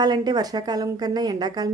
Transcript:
అంటే వర్షాకాలం కన్నా ఎండాకాలం.